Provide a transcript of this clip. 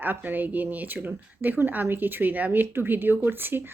আপনারা এগিয়ে নিয়ে চলুন। দেখুন আমি কিছুই না, আমি একটু ভিডিও করছি।